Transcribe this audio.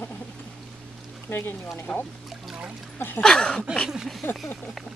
Megan, you want to help? No.